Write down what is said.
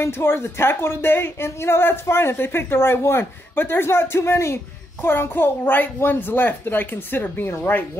Towards the tackle today, and you know, that's fine if they pick the right one. But there's not too many quote-unquote right ones left that I consider being right.